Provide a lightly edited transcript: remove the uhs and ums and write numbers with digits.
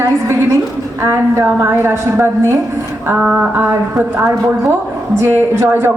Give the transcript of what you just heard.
Nice beginning and মায়ের আশীর্বাদ নিয়ে আর বলবো যে জয়।